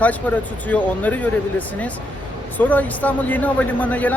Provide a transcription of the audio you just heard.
Kaç para tutuyor onları görebilirsiniz. Sonra İstanbul Yeni Havalimanı'na gelen